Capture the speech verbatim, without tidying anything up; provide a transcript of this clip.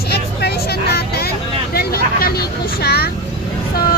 Expression natin, dilute calico siya. So,